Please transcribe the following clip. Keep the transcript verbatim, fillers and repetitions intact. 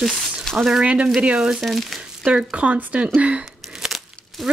Just all their random videos and their constant.